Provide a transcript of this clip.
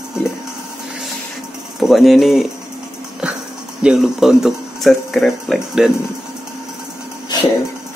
Ya. Pokoknya ini jangan lupa untuk subscribe, like, dan share.